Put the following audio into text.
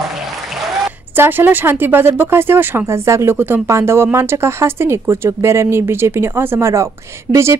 Chasalo Shanti Bazar bwkhasteo songchajak lukuthum pandao manjakha hasteni kuchuk beremni BJP ni ojama rok. BJP.